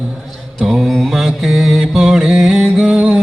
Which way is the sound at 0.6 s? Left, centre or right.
Centre.